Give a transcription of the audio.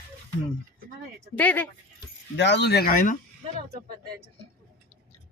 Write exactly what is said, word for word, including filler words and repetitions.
हम्म. दे दे. द्या अजून एक आहे ना.